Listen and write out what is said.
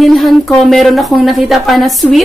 Binilhan ko, meron akong nakita pa na sweet.